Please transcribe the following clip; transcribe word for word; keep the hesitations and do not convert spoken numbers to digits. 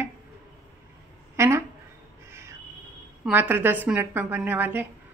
है ना, मात्र दस मिनट में बनने वाले।